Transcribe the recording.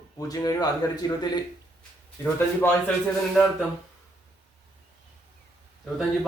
0 கழிவு அதிகரித்து 27 25 பாகை செல்சியஸ் என்ன அர்த்தம்? 25.